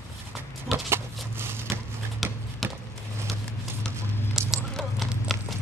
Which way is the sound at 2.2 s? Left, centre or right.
Centre.